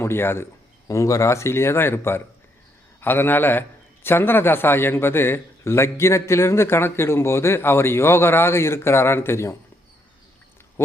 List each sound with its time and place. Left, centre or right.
0.0 s a man's voice: left
0.9 s a man's voice: left
10.8 s speech: left